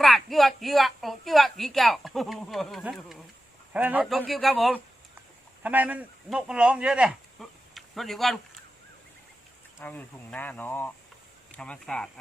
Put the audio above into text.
ราชจีวะจีวะโอจีวะจีแก้ว ทำไมนก จบคลิปครับผม ทำไมมันนกมันร้องเยอะเนี่ย รถดีกว่า เอาอยู่ทุ่งหน้าเนาะธรรมศาสตร์